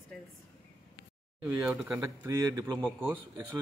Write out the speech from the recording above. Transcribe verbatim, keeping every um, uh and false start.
Styles. We have to conduct three-year diploma course.